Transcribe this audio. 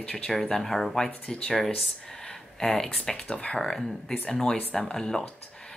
Literature than her white teachers expect of her, and this annoys them a lot.